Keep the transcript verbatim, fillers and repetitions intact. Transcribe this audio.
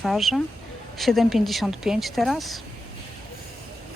Twarzy. siedem pięćdziesiąt pięć teraz.